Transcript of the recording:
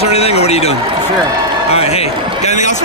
Or anything, or what are you doing? Sure. All right, hey, got anything else?